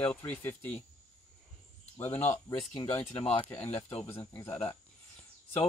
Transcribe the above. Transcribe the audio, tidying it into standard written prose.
350, where we're not risking going to the market and leftovers and things like that. So.